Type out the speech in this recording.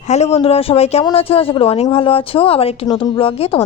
Hello বন্ধুরা, সবাই কেমন আছো? আশা করি অনেক ভালো আছো। আবার একটি নতুন ব্লগে তোমাদের।